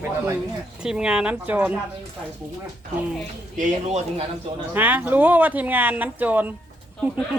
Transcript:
เป็นอะไรเนี่ย ทีมงานน้ำโจร เจยังรู้ว่าทีมงานน้ำโจรนะ ฮะรู้ว่าทีมงานน้ำโจร